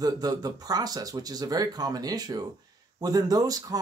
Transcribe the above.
the process, which is a very common issue, well, then those